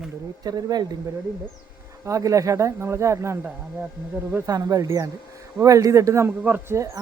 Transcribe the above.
ഒരു ചെറിയൊരു വെൽഡിങ് പരിപാടി ഉണ്ട്. ആ അഖിലേഷ് ചേട്ടൻ നമ്മളെ ചേട്ടനാണ്. ആ ചേട്ടന് ചെറിയ സാധനം വെൽഡ് ചെയ്യാണ്ട്. അപ്പോൾ വെൽഡ് ചെയ്തിട്ട് നമുക്ക് കുറച്ച്